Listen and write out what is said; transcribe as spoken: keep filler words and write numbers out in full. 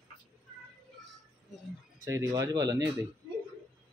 अच्छा, ये रिवाज वाला नहीं है।